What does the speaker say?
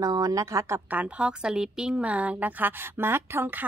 นอนนะคะ กับการพอก sleeping mask นะคะมาสก์ทองคำ